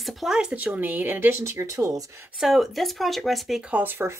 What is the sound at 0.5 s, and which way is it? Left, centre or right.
Speech, right.